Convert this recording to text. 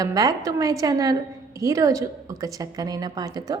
Back to my channel. ఈరోజు ఒక చక్కనైన పాటతో.